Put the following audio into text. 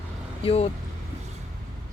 요.